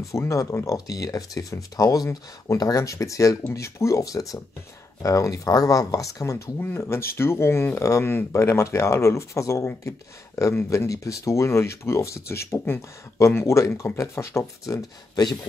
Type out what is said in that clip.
500 und auch die FC 5000 und da ganz speziell um die Sprühaufsätze. Und die Frage war, was kann man tun, wenn es Störungen bei der Material- oder Luftversorgung gibt, wenn die Pistolen oder die Sprühaufsätze spucken oder eben komplett verstopft sind, welche